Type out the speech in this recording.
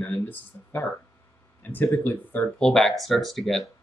And then this is the third. And typically the third pullback starts to get